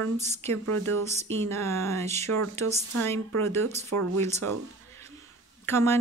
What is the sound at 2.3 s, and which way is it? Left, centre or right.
Speech, right.